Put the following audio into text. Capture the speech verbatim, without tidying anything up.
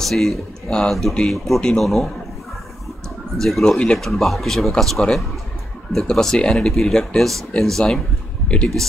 দুটি প্রোটিন অণু যেগুলো ইলেকট্রন বাহক হিসেবে কাজ করে। দেখতে পাচ্ছি NADP reductase enzyme, ATP.